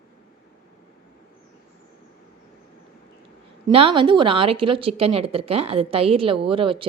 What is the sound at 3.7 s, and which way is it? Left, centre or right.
Speech, centre.